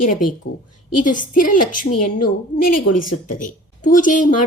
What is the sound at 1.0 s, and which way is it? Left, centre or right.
A woman's voice, left.